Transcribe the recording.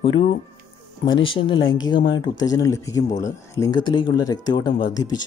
ഒരു മനുഷ്യന് ലൈംഗികമായിട്ട് ഉത്തേജനം ലഭിക്കുമ്പോൾ ലിംഗത്തിലേക്കുള്ള രക്തയോട്ടം വർദ്ധിപ്പിച്ച്.